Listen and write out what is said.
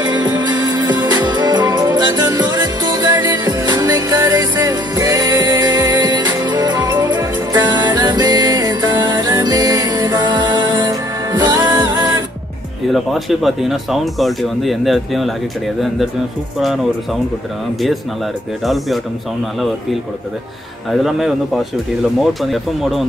அதன் ஒரு துகளில் உன்னை கரை சேர்த்தேன். தாரமே தாரமே வா வா. இதில் பாசிட்டிவ் பார்த்தீங்கன்னா சவுண்ட் குவாலிட்டி வந்து எந்த இடத்துலையும் லேக்கு கிடையாது. எந்த இடத்துலையும் சூப்பரான ஒரு சவுண்ட் கொடுத்துருக்காங்க. பேஸ் நல்லா இருக்குது. டால்பி ஆட்டம் சவுண்ட் நல்லா ஒரு ஃபீல் கொடுக்குது. அது எல்லாமே வந்து பாசிட்டிவிட்டி. இதில் மோட் வந்து எஃப்எம் மோடும்.